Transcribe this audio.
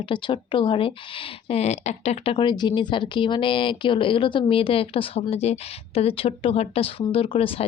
একটা ছোট্ট ঘরে একটা একটা করে জিনিস আর কি, মানে কী হলো, এগুলো তো মেয়েদের একটা স্বপ্ন যে তাদের ছোট্ট ঘরটা সুন্দর করে।